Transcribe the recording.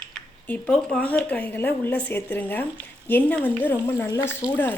இப்போ பாகற்காய்களை உள்ளே சேர்த்துருங்க. எண்ணெய் வந்து ரொம்ப நல்லா சூடாக.